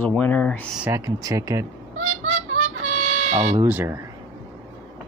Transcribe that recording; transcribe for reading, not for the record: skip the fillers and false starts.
A winner, second ticket, a loser.